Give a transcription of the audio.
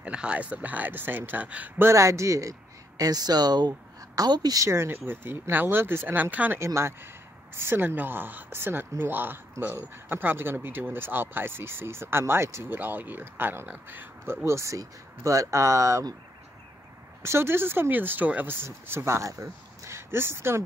And the highest of the high at the same time. But I did. And so I will be sharing it with you. And I love this. And I'm kind of in my Cine Noir mode. I'm probably going to be doing this all Pisces season. I might do it all year. I don't know. But we'll see. But so this is going to be the story of a survivor. This is going to